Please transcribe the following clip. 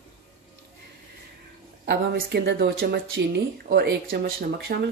अब हम इसके अंदर 2 चम्मच चीनी और 1 चम्मच नमक शामिल।